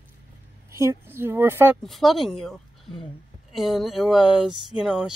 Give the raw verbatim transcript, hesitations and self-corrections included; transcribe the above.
He, we're flooding you. Mm. And it was, you know,